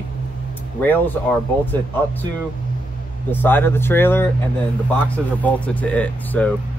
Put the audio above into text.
Rails are bolted up to the side of the trailer, and then the boxes are bolted to it. So